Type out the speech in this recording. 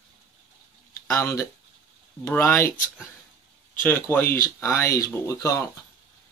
and bright turquoise eyes, but we can't.